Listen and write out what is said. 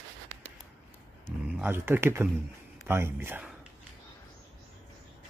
아주 뜻깊은 방입니다.